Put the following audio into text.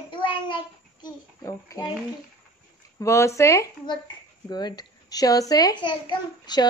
Okay. व से? Good. श से? श।